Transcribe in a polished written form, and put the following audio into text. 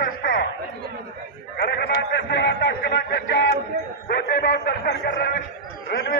गाडी क्रमांक 16, तास क्रमांक 4, गोटेभाऊ तरसरकर रणवीर.